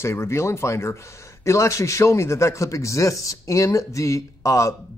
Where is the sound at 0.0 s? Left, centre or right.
Left.